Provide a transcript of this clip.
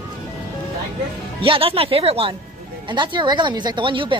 Yeah, that's my favorite one. And that's your regular music, the one you've been.